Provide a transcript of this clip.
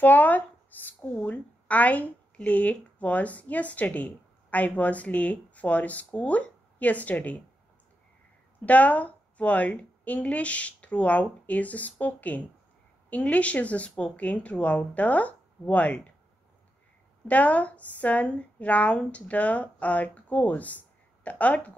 For school I late was yesterday. I was late for school yesterday. The world English throughout is spoken. English is spoken throughout the world. The sun round the earth goes. The earth